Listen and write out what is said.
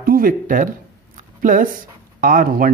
R2 vector plus R1।